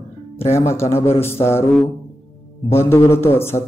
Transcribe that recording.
ప్రేమ కనబరుస్తారు. బంధువులతో.